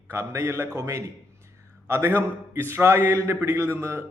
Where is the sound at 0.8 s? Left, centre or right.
Right.